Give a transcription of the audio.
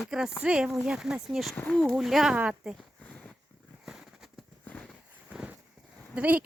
Красиво, як на сніжку гуляти. Диви,